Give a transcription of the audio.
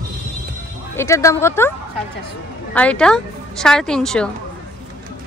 এটার দাম কত? 450। আর এটা 350।